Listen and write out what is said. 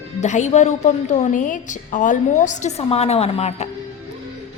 దైవ రూపంతోనే ఆల్మోస్ట్ సమానం అన్నమాట.